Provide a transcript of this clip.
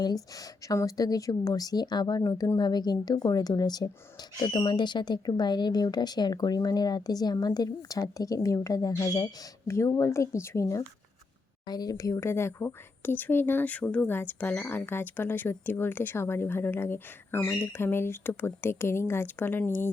Tiles সমস্ত কিছু বসিয়ে আবার নতুনভাবে কিন্তু গড়ে তুলেছে। তো তোমাদের সাথে একটু বাইরের ভিউটা শেয়ার করি, মানে রাতে যে আমাদের ছাদ থেকে ভিউটা দেখা যায়, ভিউ বলতে কিছুই না, বাইরের ভিউটা দেখো, কিছুই না, শুধু গাছপালা। আর গাছপালা সত্যি বলতে সবারই ভালো লাগে, আমাদের ফ্যামিলির তো প্রত্যেকেরই গাছপালা নিয়েই।